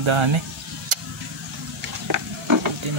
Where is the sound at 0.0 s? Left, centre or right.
Right.